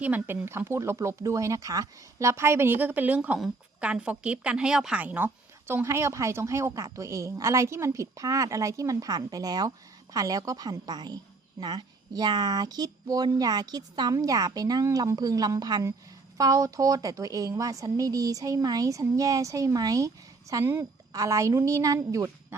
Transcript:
ที่มันเป็นคำพูดลบๆด้วยนะคะ แล้วไพ่ใบนี้ก็เป็นเรื่องของการ forgive การให้อภัยเนาะ จงให้อภัยจงให้โอกาสตัวเอง อะไรที่มันผิดพลาดอะไรที่มันผ่านไปแล้ว ผ่านแล้วก็ผ่านไปนะ อย่าคิดวน อย่าคิดซ้ำอย่าไปนั่งลำพึงลำพัน เฝ้าโทษแต่ตัวเองว่าฉันไม่ดีใช่ไหม ฉันแย่ใช่ไหม ฉันอะไรนู่นนี่นั่นหยุดนะ